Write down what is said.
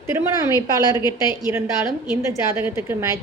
திருமண அமைப்பாளர்கிட்ட இருந்தாலும் இந்த ஜாதகத்துக்கு மேட்ச்.